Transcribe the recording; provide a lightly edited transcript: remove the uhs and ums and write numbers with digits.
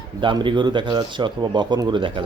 দামরি গরু দেখা যাচ্ছে অথবা বকন গরু দেখা।